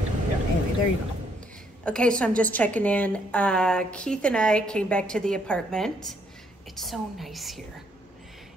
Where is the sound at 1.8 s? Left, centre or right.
Centre.